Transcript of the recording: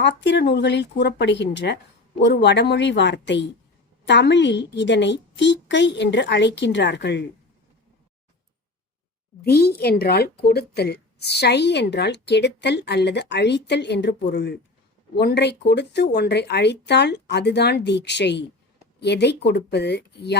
சாத்திர நூல்களில் கூறப்படுகின்ற ஒரு வடமொழி வார்த்தை. தமிழில் இதனை தீக்கை என்று அழைக்கின்றார்கள். தி என்றால் கொடுத்தல், ஷை என்றால் கெடுத்தல் அல்லது அழித்தல் என்று பொருள். ஒன்றைக் கொடுத்து ஒன்றை அழித்தால் அதுதான் தீக்ஷை. எதைக் கொடுப்பது?